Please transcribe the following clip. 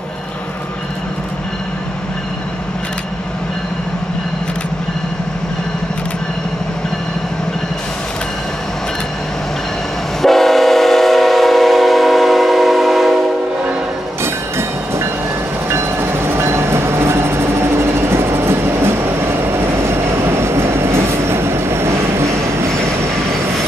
(no speech)